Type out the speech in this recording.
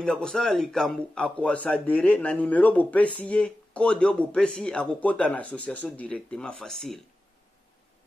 Kosala likambo, akoadhérer na numero bopesi ye, code oyo bopesi ye, akokɔta na association directement, facile.